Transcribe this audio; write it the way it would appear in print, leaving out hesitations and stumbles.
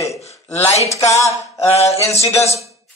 Light का incidence.